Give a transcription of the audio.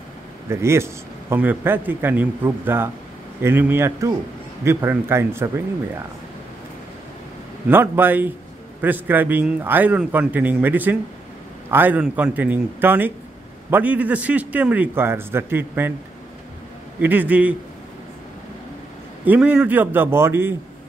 That yes, homeopathy can improve the anemia too, different kinds of anemia. Not by prescribing iron containing medicine, iron containing tonic, but it is the system requires the treatment. It is the immunity of the body.